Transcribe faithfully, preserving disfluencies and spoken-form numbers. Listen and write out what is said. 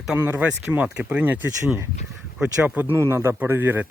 Там норвезькі матки прийняті чи ні. Хоча б одну треба перевірити.